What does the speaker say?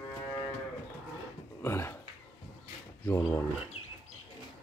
Mana jonivorlar.